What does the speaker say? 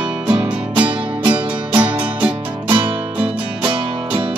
(no speech)